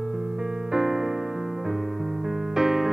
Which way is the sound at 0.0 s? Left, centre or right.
Centre.